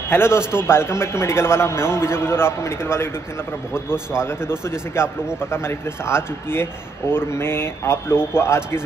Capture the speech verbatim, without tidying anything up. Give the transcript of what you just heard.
Hello दोस्तों, welcome back to medical वाला। मैं हूं विजय गुजर और आपको मेडिकल वाला यूट्यूब चैनल पर बहुत बहुत स्वागत है। दोस्तों जैसे कि आप लोगों को पता, मेरिट लिस्ट आ चुकी है और मैं आप लोगों को आज की इस